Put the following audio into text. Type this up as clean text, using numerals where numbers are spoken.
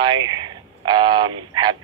I have